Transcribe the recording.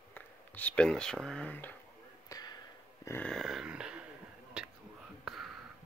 Spin this around and take a look.